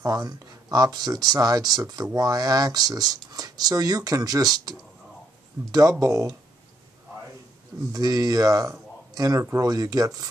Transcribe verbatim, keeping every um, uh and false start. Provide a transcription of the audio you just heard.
on opposite sides of the y-axis. So you can just double the uh, integral you get.